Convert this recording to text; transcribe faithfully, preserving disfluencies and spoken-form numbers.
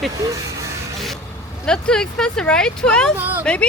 Not too expensive, right? twelve? Maybe?